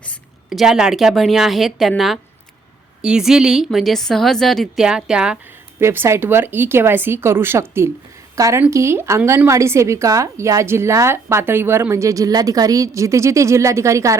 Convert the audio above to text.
ज्या लाडक्या बहिणी आहेत त्यांना इझिली म्हणजे सहजरित्या त्या वेबसाईटवर eKYC करू शकतील. कारण की अंगणवाडी सेविका या जिल्हा पातळीवर म्हणजे जिल्हाधिकारी, जिथे जिथे जिल्हाधिकारी.